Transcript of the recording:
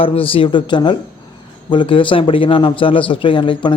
Pharmacy YouTube channel. உங்களுக்கு விவசாயம் படிக்கணும்னா நம்ம சேனலை subscribe and like பண்ணுங்கள்.